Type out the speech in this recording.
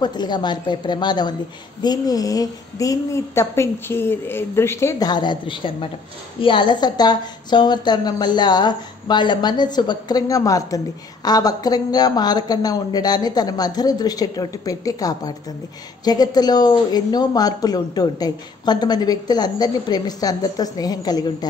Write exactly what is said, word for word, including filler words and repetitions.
పోతులుగా మారిపోయే ప్రమాదం ఉంది. దీన్ని దీన్ని తప్పించి దృష్టే ధారా దృష్టి అనమాట. ఈ అలసట సోమరితనం వల్ల వాళ్ళ మనసు వక్రంగా మారుతుంది. ఆ వక్రంగా మారకుండా ఉండడాన్ని తన మధుర దృష్టితోటి పెట్టి కాపాడుతుంది. జగత్తులో ఎన్నో మార్పులు ఉంటూ ఉంటాయి. కొంతమంది వ్యక్తులు అందరినీ ప్రేమిస్తూ అందరితో స్నేహం కలిగి ఉంటారు.